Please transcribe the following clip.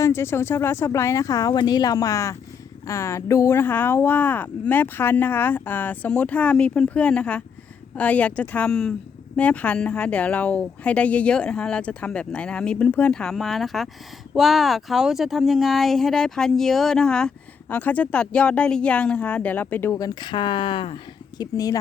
เจ๊ชงชอบรักชอบไลค์นะคะ วันนี้เรามา ดูนะคะว่าแม่พันธุ์นะคะสมมุติถ้ามีเพื่อนๆนะคะ อยากจะทำแม่พันธุ์นะคะ เดี๋ยวเราให้ได้เยอะๆนะคะ เราจะทำแบบไหนนะคะ มีเพื่อนๆถามมานะคะ ว่าเขาจะทำยังไงให้ได้พันธุ์เยอะนะคะเขาจะตัดยอดได้หรือยังนะคะ เดี๋ยวเราไปดูกันค่ะคลิปนี้